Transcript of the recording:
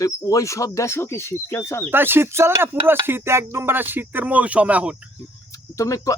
ওই সব দেশেও কি শীতকাল চলে? তাই শীত চলে না, পুরো শীত একদম, মানে শীতের মৌসুম এখন। তুমি।